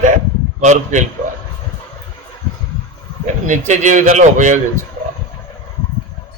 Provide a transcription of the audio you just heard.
మరుపుకి వెళ్ళిపోవాలి. నిత్య జీవితంలో ఉపయోగించుకోవాలి.